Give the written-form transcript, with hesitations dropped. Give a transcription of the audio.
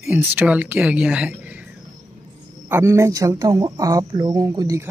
Install किया गया है। अब मैं चलता हूँ आप लोगों को दिखा।